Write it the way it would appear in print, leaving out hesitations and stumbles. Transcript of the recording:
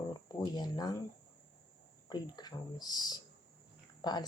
Po yan ng breadcrumbs. Paalis.